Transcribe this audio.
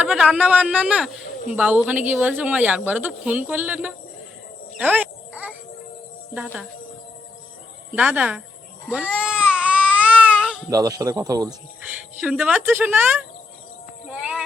তারপর রান্না বান্না না, বাবু ওখানে গিয়ে বলছে মা একবারও তো ফোন করলে না। ওই দাদা দাদা বল, দাদার সাথে কথা বলছি। শুনতে পাচ্ছ শোনা?